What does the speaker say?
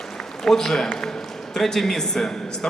Отже, третє місце.